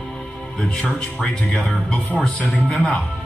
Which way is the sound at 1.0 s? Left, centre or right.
Centre.